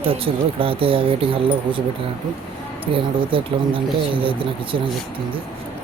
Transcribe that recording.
వచ్చిండ్రు. ఇక్కడ అయితే వెయిటింగ్ హాల్లో కూర్చోబెట్టినట్టు. నేను అడిగితే ఎట్లా ఉందంటే ఇదైతే నాకు ఇచ్చారని చెప్తుంది.